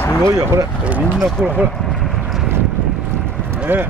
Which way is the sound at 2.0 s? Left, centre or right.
Centre.